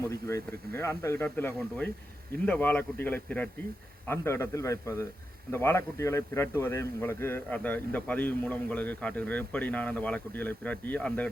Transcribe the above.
ஒதுக்கி வைத்திருக்கின்றேன். அந்த இடத்துல கொண்டு போய் இந்த வாழைக்குட்டிகளை பிரட்டி அந்த இடத்தில் வைப்பது. அந்த வாழைக்குட்டிகளை பிரட்டுவதை உங்களுக்கு இந்த பதிவு மூலம் உங்களுக்கு காட்டுகிறேன். எப்படி நான் அந்த வாழைக்குட்டிகளை பிரட்டி அந்த